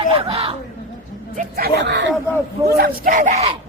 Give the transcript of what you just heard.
집사장은 구속시켜야 돼!